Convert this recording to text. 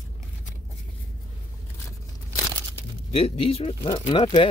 These were not bad.